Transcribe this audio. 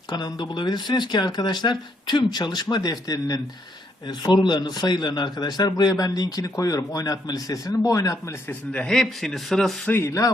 Kanalımda bulabilirsiniz ki arkadaşlar tüm çalışma defterinin sorularını, sayılarını arkadaşlar buraya ben linkini koyuyorum oynatma listesinin. Bu oynatma listesinde hepsini sırasıyla.